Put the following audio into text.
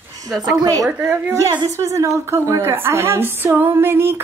That's a coworker of yours? Yeah, this was an old coworker. I have so many.